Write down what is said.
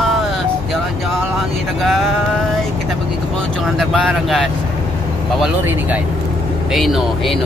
Jalan-jalan kita guys. Kita pergi ke Puchong antar barang guys. Bawa lori ini guys. Hino.